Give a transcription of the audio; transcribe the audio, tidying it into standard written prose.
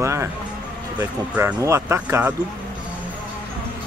Que vai comprar no atacado.